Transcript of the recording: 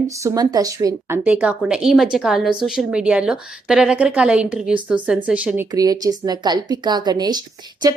సుమంత్ అశ్విన్, అంతేకాకుండా ఈ మధ్య కాలంలో సోషల్ మీడియాలో తన రకరకాల ఇంటర్వ్యూస్ తో సెన్సేషన్ ని క్రియేట్ చేసిన కల్పిక గణేష్.